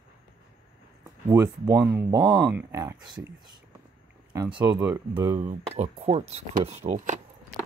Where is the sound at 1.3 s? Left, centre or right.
Centre.